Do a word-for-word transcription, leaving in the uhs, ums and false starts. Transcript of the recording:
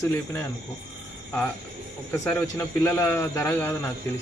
లేపినాయి అనుకో, ఆ ఒక్కసారి వచ్చిన పిల్లల ధర కాదు నాకు తెలిసి.